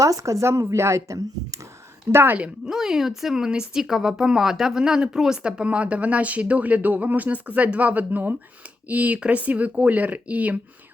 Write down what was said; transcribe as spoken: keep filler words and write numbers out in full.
Ласка, замовляйте. Далі, ну і це в мене стікова помада. Вона не просто помада, вона ще й доглядова, можна сказати, два в одному. І красивий колір, і